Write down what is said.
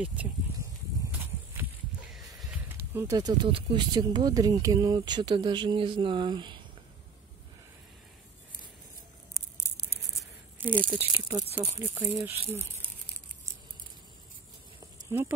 Вот этот вот кустик бодренький, но вот что-то даже не знаю. Веточки подсохли, конечно. Ну,